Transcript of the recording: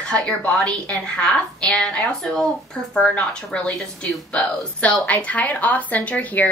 cut your body in half, and I also prefer not to really just do bows. So I tie it off center here.